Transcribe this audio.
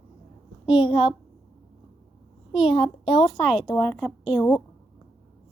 นี่ครับ นี่ครับ เอลใส่ตัวครับ เอล